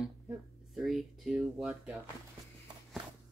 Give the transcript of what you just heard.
Yep. 3, 2, 1, go.